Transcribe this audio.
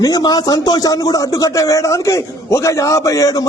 మా సంతోషాన్ని కూడా అడ్డుకట్ట వేయడానికి ఒక 57.